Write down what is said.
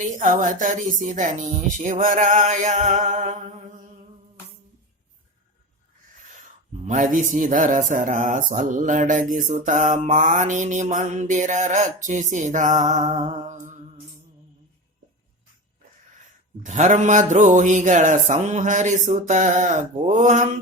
ಅವತರಿಸಿದನಿ Shivaraya. ಮದಿಸಿದರಸರ ಸೊಲ್ಲಡಗಿಸುತ್ತ ಮಾನಿನಿ Mandir ರಕ್ಷಿಸಿದ. ಧರ್ಮದ್ರೋಹಿಗಳ ಸಂಹರಿಸುತ್ತ ಗೋಹಂ.